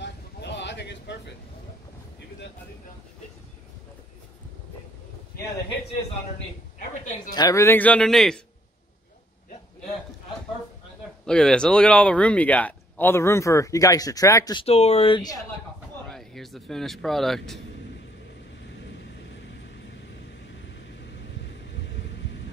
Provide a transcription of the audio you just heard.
No, I think it's perfect. Even that, I think that the hitch is even. Yeah, the hitch is underneath. Everything's underneath. Everything's underneath. Yeah, that's perfect right there. Look at this. Look at all the room you got. All the room for, you got your tractor storage. Yeah, like a foot. All right, here's the finished product.